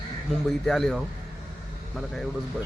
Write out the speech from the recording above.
मुंबई इथे आले आहो. मला काय एवढंच.